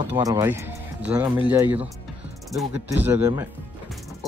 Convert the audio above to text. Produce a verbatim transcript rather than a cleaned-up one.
तुम्हारा भाई जगह मिल जाएगी तो देखो कितनी जगह में।